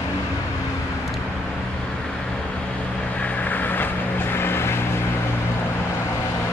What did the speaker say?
(no speech)